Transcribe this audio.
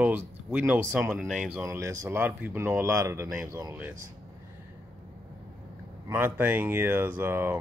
We know some of the names on the list. A lot of people know a lot of the names on the list. My thing is,